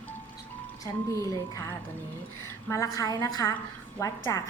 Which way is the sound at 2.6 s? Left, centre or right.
Centre.